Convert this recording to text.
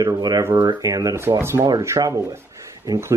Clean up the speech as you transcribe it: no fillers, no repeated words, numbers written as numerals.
Or whatever, and that it's a lot smaller to travel with.